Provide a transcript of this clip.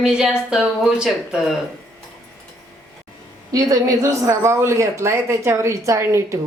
कमी जास्त होऊ शकतं. इथं मी दुसरा बाऊल घेतलाय, त्याच्यावर ही चाळणी ठेवू.